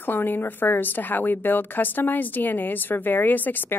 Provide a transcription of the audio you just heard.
Cloning refers to how we build customized DNAs for various experiments.